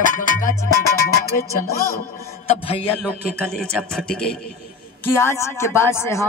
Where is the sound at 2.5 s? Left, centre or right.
Left.